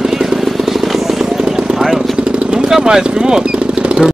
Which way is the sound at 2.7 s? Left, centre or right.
Centre.